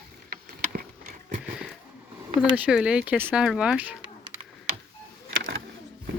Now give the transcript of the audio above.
Burada da şöyle keser var.